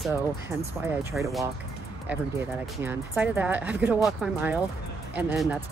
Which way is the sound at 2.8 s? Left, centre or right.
Centre.